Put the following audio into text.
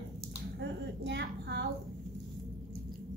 That part.